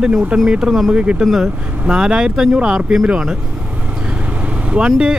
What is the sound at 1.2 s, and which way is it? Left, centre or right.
Speech, centre.